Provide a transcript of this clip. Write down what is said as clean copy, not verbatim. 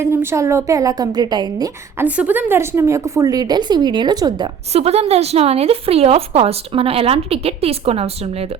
నిమిషాల్లోపే ఎలా కంప్లీట్ అయింది అండ్ సుపథం దర్శనం యొక్క ఫుల్ డీటెయిల్స్ ఈ వీడియోలో చూద్దాం. సుపథం దర్శనం అనేది free of cost, మనం ఎలాంటి టికెట్ తీసుకోని అవసరం లేదు.